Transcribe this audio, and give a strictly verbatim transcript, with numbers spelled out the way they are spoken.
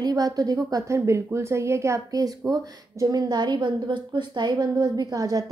पहली बात तो देखो कथन बिल्कुल सही है कि आपके इसको जमींदारी बंदोबस्त को स्थायी बंदोबस्त भी कहा जाता है।